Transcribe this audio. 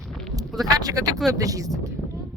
Захарчик, а ти коли будеш їздити?